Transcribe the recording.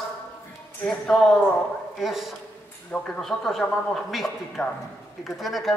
Esto es lo que nosotros llamamos mística y que tiene que